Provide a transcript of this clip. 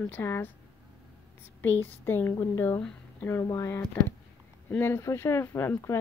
Task space thing window. I don't know why I have that. And then for sure, if I'm correct.